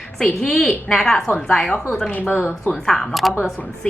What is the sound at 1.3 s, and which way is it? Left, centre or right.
Speech, left.